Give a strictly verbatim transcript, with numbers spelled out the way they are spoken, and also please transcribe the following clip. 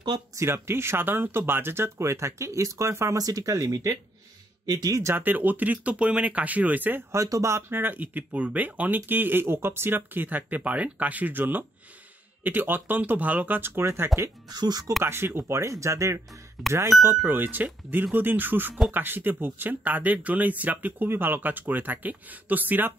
কফ সিরাপটি সাধারণত বাজারজাত করে থাকে square pharmaceutical limited. এটি যাদের অতিরিক্ত পরিমাণে কাশি রয়েছে, হয়তোবা আপনারা ইতিপূর্বে অনেকেই এই ওকপ সিরাপ খেয়ে থাকতে পারেন কাশির জন্য। এটি অত্যন্ত ভালো কাজ করে থাকে শুষ্ক কাশির উপরে। যাদের ড্রাই কফ রয়েছে, দীর্ঘদিন শুষ্ক কাশিতে ভুগছেন, তাদের জন্য এই সিরাপটি খুবই ভালো কাজ করে থাকে। তো সিরাপ।